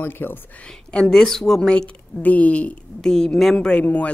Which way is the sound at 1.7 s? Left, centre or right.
Left.